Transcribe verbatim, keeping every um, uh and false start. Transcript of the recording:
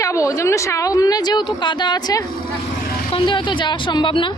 যাবো, যেমন সামনে যেহেতু কাদা আছে, ওখান দিয়ে হয়তো যাওয়া সম্ভব না।